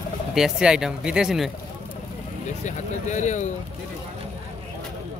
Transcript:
ଦେଶୀ ଆଇଟମ୍, ବିଦେଶୀ ନୁହେଁ। ଦେଶୀ ହାତ ତିଆରି ଆଉ।